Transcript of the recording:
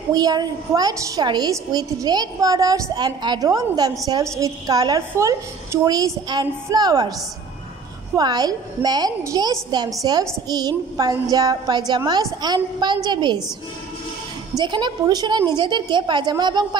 Wear white saris with red borders and adorn themselves with colorful churis and flowers, while men dress themselves in pajamas and Punjabis. যেখানে পুরুষেরা নিজেদেরকে পায়জামা এবং